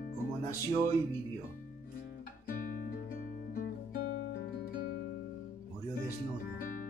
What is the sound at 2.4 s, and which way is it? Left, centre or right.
Music, left.